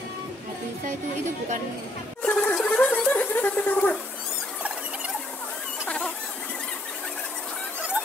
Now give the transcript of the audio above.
Nggak bisa, itu bukan.